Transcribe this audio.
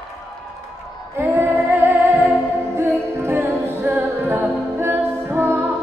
Et dès que je l'aperçois.